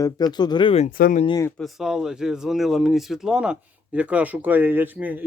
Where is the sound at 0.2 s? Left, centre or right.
Left.